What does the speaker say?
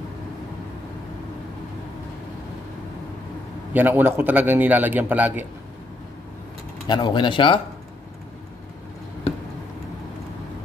Yan ang una ko talagang nilalagyan palagi. Yan, okay na siya.